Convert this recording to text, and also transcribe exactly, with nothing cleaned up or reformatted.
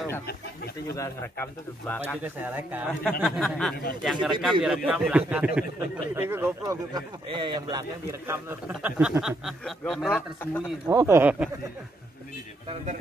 Itu juga ngerekam tuh di belakang. Juga saya rekam. Yang ngerekam direkam belakang. Itu GoPro. Iya, yang belakang direkam tuh. Kamera tersembunyi. Oh.